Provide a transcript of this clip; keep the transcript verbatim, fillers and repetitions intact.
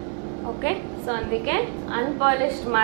Okay, so అందుకే unpolished.